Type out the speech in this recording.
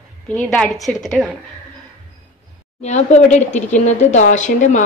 പിന്നെ ഇത് അടിച്ചെടുത്തിട്ട് കാണാം. ഞാൻ ഇപ്പോൾ ഇവിടെ എടുത്തിരിക്കുന്നത് ദോശന്റെ.